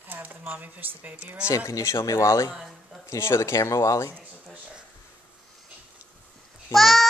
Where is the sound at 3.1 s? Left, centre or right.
Left.